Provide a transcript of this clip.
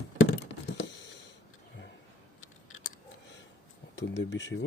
Тут де більший.